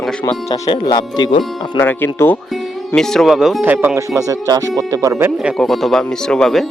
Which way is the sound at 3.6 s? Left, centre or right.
Right.